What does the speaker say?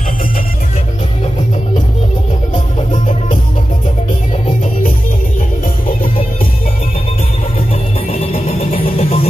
(no speech)